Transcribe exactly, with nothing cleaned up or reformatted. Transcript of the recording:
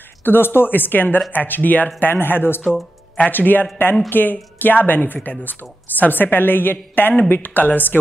तो दोस्तों इसके अंदर H D R ten है दोस्तों। H D R ten के क्या बेनिफिट है दोस्तों? सबसे पहले ये ten bit colours के।